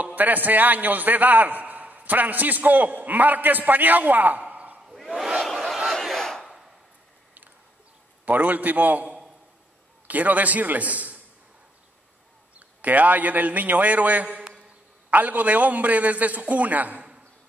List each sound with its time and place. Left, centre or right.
0.0 s a man's voice: right
4.9 s battle cry: centre
5.4 s a sound: centre
5.9 s battle cry: centre
8.3 s a man's voice: right
12.5 s a man's voice: right
14.5 s a sound: right
15.1 s a man's voice: right